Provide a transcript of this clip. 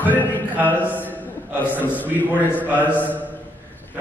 Could it be 'cause of some sweet hornet's buzz?